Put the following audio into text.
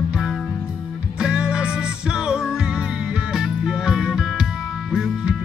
Tell us a story, yeah. We'll keep.